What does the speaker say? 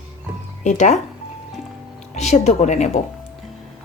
এটা সেদ্ধ করে নেব।